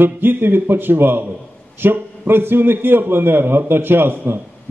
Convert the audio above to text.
Щоб діти відпочивали, щоб працівники обленерго одночасно.